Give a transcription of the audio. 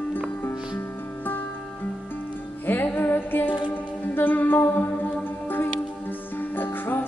Ever again the morning creeps across.